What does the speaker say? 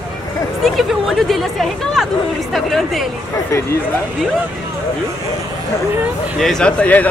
Você tem que ver o olho dele assim arregalado no Instagram dele. Tá feliz, né? Viu? Viu? E é exatamente.